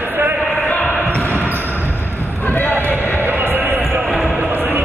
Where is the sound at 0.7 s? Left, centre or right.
Left.